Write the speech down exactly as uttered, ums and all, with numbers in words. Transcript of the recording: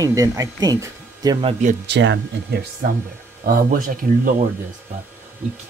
And then I think there might be a jam in here somewhere. Uh, I wish I can lower this, but we can't.